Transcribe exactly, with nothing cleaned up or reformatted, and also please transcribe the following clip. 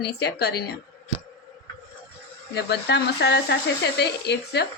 નીચે કરીને, એટલે બધા મસાલા સાથે છે તે એક.